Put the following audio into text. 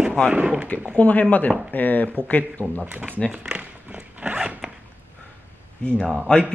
はい、OK。ここの辺までの、ポケットになってますね。いいな。